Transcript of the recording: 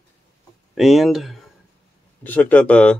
And just hooked up a